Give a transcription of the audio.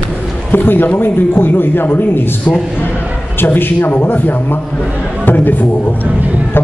E quindi al momento in cui noi diamo l'innesco, ci avviciniamo con la fiamma, prende fuoco.